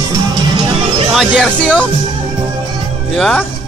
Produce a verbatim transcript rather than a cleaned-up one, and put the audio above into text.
Mga jersey, oh. Di ba?